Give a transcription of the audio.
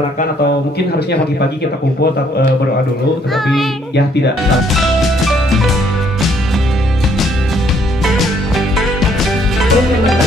Atau mungkin harusnya pagi-pagi kita kumpul berdoa dulu, tetapi ya tidak.